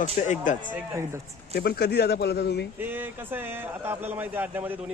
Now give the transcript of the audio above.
फक्त एकदाच? एकदाच. ते पण कधी दादा पळता तुम्ही? ते कसं आहे, आता आपल्याला माहिती आहे अड्ड्यामध्ये दोन्ही.